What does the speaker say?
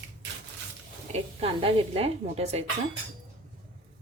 एक कांदा घेतला आहे मोठ्या साईजचा.